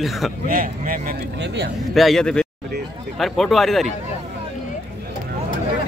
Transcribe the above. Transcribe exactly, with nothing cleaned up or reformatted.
मैं मैं मैं भी मैं भी। ते आइए ते फिर। अरे फोटो आ रही तारी।